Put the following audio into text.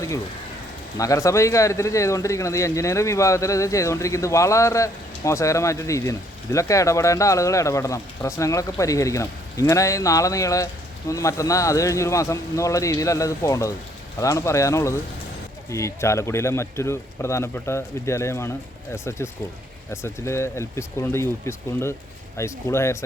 സാധിക്കുള്ളൂ. നഗരസഭ ഈ കാര്യത്തിൽ ചെയ്തുകൊണ്ടിരിക്കുന്നത്, ഈ എഞ്ചിനീയറിംഗ് വിഭാഗത്തിൽ ഇത് ചെയ്തുകൊണ്ടിരിക്കുന്നത് വളരെ മോശകരമായിട്ടൊരു രീതിയാണ്. ഇതിലൊക്കെ ഇടപെടേണ്ട ആളുകൾ ഇടപെടണം, പ്രശ്നങ്ങളൊക്കെ പരിഹരിക്കണം. ഇങ്ങനെ ഈ നാളെ നീളെ മറ്റന്നാൾ അത് കഴിഞ്ഞൊരു മാസം എന്നുള്ള രീതിയിലല്ല ഇത് പോകേണ്ടത്. അതാണ് പറയാനുള്ളത്. ഈ ചാലക്കുടിയിലെ മറ്റൊരു പ്രധാനപ്പെട്ട വിദ്യാലയമാണ് SH school. SHൽ LP സ്കൂളുണ്ട്, UP സ്കൂളുണ്ട്, high school, higher.